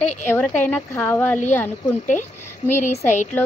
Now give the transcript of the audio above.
ఎవరికైనా కావాలి అనుకుంటే మీరు ఈ సైట్లో.